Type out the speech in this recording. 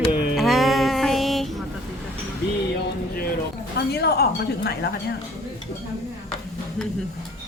ไฮ B46 ตอนนี้เราออกมาถึงไหนแล้วคะเนี่ย?